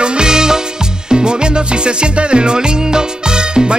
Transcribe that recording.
Ombligo, moviendo si se siente de lo lindo.